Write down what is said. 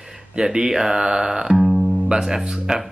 Jadi bass F.